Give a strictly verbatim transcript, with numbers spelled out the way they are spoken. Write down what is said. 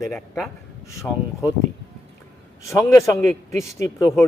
একটা সংহতি। সঙ্গে সঙ্গে কৃষ্টি প্রহরী।